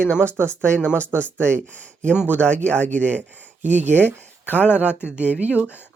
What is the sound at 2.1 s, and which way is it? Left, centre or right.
Speech, left.